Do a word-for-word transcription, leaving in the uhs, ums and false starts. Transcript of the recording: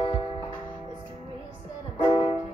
It's the risk that I'm taking.